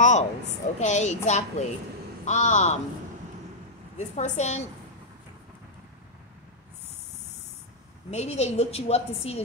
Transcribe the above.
Calls, okay, exactly. This person, maybe they looked you up to see